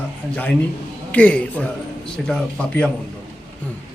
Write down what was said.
যায়নি। কে? সেটা পাপিয়া মণ্ডল।